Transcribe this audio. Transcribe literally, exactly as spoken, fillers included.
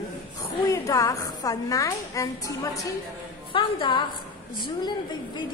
Goeiedag van mij en Timothy. Vandaag zullen we video.